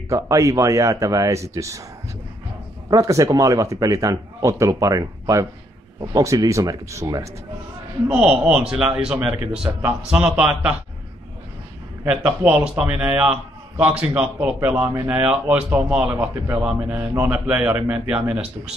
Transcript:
Aivan jäätävä esitys. Ratkaiseeko maalivahtipeli tämän otteluparin vai onko sillä iso merkitys sun mielestä? No on sillä iso merkitys, että sanotaan, että puolustaminen ja kaksinkamppailupelaaminen ja loistava maalivahtipelaaminen, ne on ne playerin mentiä menestykseen.